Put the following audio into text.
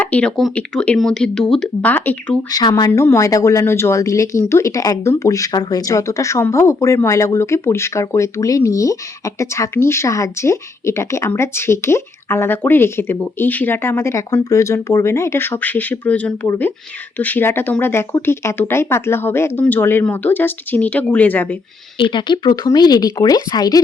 এরকম একটু এর মধ্যে দুধ বা একটু সামান্য ময়দা গোলানো জল দিলে কিন্তু এটা একদম পরিষ্কার হয়ে যায়। যতটা সম্ভব ওপরের ময়লাগুলোকে পরিষ্কার করে তুলে নিয়ে একটা ছাঁকনির সাহায্যে এটাকে আমরা ছেঁকে আলাদা করে রেখে দেবো। এই শিরাটা আমাদের এখন প্রয়োজন পড়বে না, এটা সব শেষে প্রয়োজন পড়বে। তো শিরাটা তোমরা দেখো ঠিক এতটাই পাতলা হবে, একদম জলের মতো, জাস্ট চিনিটা গুলে যাবে। এটাকে প্রথমেই রেডি করে সাইডে।